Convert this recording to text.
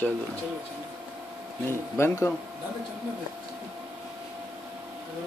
चलो नहीं, बंद करो।